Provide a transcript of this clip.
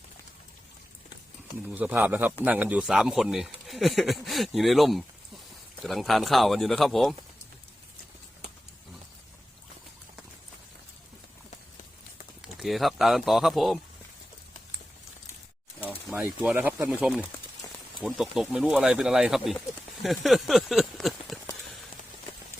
ดูสภาพนะครับ นั่งกันอยู่3 คนนี่ อยู่ในร่ม กำลังทานข้าวกันอยู่นะครับผม โอเคครับตามกันต่อครับผม เอามาอีกตัวนะครับท่านผู้ชมนี่ ฝนตกๆไม่รู้อะไรเป็นอะไรครับนี่